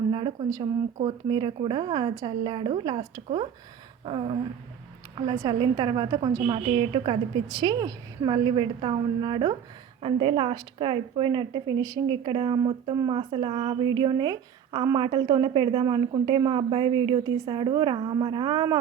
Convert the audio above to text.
ఉన్నాడు. కొంచెం కొత్తిమీర కూడా చల్లాడు లాస్ట్కు. అలా చల్లిన తర్వాత కొంచెం అటు ఇటు కదిపిచ్చి మళ్ళీ పెడతా ఉన్నాడు. అంతే, లాస్ట్కి అయిపోయినట్టే ఫినిషింగ్. ఇక్కడ మొత్తం అసలు ఆ వీడియోనే ఆ మాటలతోనే పెడదాం అనుకుంటే మా అబ్బాయి వీడియో తీశాడు. రామ రామ.